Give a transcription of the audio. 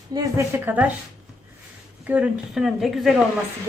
Lezzeti kadar görüntüsünün de güzel olması.